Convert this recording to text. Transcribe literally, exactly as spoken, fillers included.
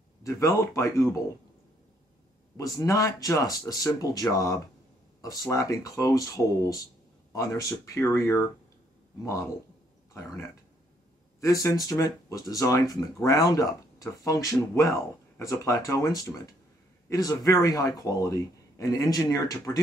Developed by Uebel, was not just a simple job of slapping closed holes on their superior model clarinet. This instrument was designed from the ground up to function well as a plateau instrument. It is a very high quality and engineered to produce